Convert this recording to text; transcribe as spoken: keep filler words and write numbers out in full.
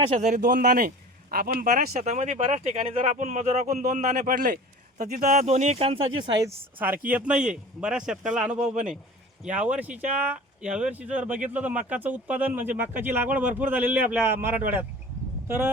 शेजारी दोन दाणे आपण बऱ्याच शेतामध्ये बऱ्याच ठिकाणी जर आपण मजुराकडून दोन दाणे पडले तर तिथं दोन्ही कणसाची साईज सारखी येत नाही आहे. बऱ्याच शेतकऱ्याला अनुभव पण आहे. यावर्षीच्या यावर्षी जर बघितलं तर मक्काचं उत्पादन म्हणजे मक्काची लागवड भरपूर झालेली आहे आपल्या मराठवाड्यात. तर.